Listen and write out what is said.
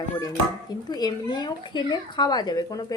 করে নিই, কিন্তু এমনিও খেলে খাওয়া যাবে, কোনো।